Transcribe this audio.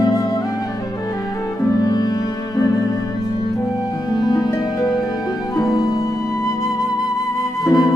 (no speech)